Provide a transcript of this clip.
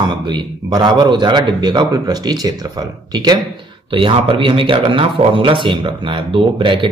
सामग्री बराबर हो जाएगा डिब्बे का कुल पृष्ठीय क्षेत्रफल। ठीक है, तो यहां पर भी हमें क्या करना है, फॉर्मूला सेम रखना है, 2 ब्रैकेट।